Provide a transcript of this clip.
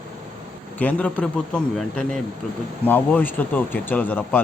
కేంద్ర ప్రభుత్వం వెంటనే మావోయిస్టులతో చర్చలు జరపాలి.